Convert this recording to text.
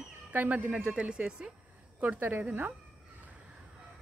ಕೈಮದ್ದಿನ ಜೊತೆಯಲ್ಲಿ ಸೇರಿಸಿ ಕೊಡ್ತಾರೆ ಇದನ್ನು.